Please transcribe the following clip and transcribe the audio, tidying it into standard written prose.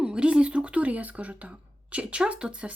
Різні структури, я скажу так. Часто це.